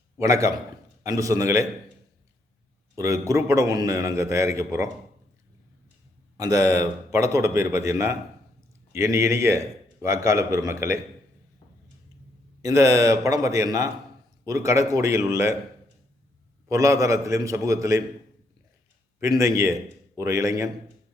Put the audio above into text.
வணக்கம் அன்பு சொந்தங்களே, ஒரு குறும்படம் ஒன்று நாங்கள் தயாரிக்க போகிறோம். அந்த படத்தோட பேர் பார்த்திங்கன்னா என் இனிய வாக்காளர் பெருமக்களே. இந்த படம் பார்த்திங்கன்னா ஒரு கடற்கோடியில் உள்ள பொருளாதாரத்திலும் சமூகத்திலையும் பின்தங்கிய ஒரு இளைஞன்.